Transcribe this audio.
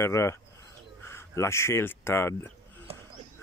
Per la scelta.